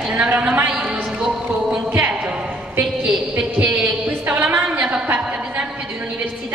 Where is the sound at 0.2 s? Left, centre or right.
Right.